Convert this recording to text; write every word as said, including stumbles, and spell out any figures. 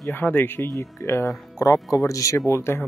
यहाँ देखिए ये क्रॉप कवर जिसे बोलते हैं।